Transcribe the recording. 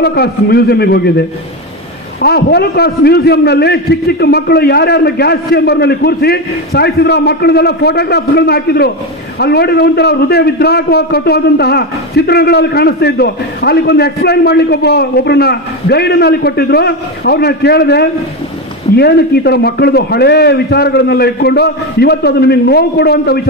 ಹೋಲೋಕಾಸ್ಟ್ ಮ್ಯೂಸಿಯಂಗೆ ಹೋಗಿದೆ. ಆ ಹೋಲೋಕಾಸ್ಟ್ ಮ್ಯೂಸಿಯಂನಲ್ಲಿ ಚಿಕ್ಕ ಚಿಕ್ಕ ಮಕ್ಕಳು ಯಾರ್ಯಾರನ್ನ ಗ್ಯಾಸ್ ಚೇಂಬರ್ನಲ್ಲಿ ಕೂರಿಸಿ ಸಾಯಿಸಿದ್ರು, ಆ ಮಕ್ಕಳದೆಲ್ಲ ಫೋಟೋಗ್ರಾಫ್ಸ್ಗಳನ್ನ ಹಾಕಿದ್ರು. ಅಲ್ಲಿ ನೋಡಿದ ಒಂಥರ ಹೃದಯ ವಿದ್ರಾವಕವಾದಂತಹ ಚಿತ್ರಣಗಳಲ್ಲಿ ಕಾಣಿಸ್ತಾ ಇದ್ದು. ಅಲ್ಲಿ ಒಂದು ಎಕ್ಸ್ಪ್ಲೈನ್ ಮಾಡ್ಲಿಕ್ಕೆ ಒಬ್ಬರನ್ನ ಗೈಡನ್ನ ಅಲ್ಲಿ ಕೊಟ್ಟಿದ್ರು. ಅವ್ರನ್ನ ಕೇಳಿದೆ, ಏನಕ್ಕೆ ಈ ಥರ ಮಕ್ಕಳದು ಹಳೇ ವಿಚಾರಗಳನ್ನೆಲ್ಲ ಇಟ್ಕೊಂಡು ಇವತ್ತು ಅದು ನಿಮಗೆ ನೋವು ಕೊಡುವಂಥ ವಿಚಾರ.